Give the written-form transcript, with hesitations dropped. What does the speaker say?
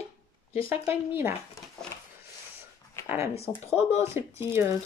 J'ai 5 ans et demi là. Ah là, mais ils sont trop beaux ces petits.